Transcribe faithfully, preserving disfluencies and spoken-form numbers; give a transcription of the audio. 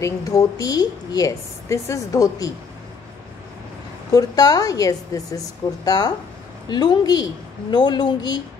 Dhoti, yes, this is dhoti. Kurta, yes, this is kurta. Lungi, no lungi.